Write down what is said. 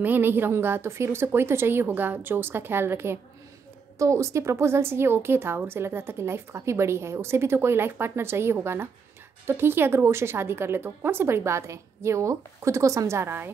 मैं नहीं रहूँगा तो फिर उसे कोई तो चाहिए होगा जो उसका ख्याल रखे। तो उसके प्रपोजल से ये ओके था और उसे लगता था कि लाइफ काफ़ी बड़ी है, उसे भी तो कोई लाइफ पार्टनर चाहिए होगा ना, तो ठीक है अगर वो उससे शादी कर ले तो कौन सी बड़ी बात है, ये वो खुद को समझा रहा है।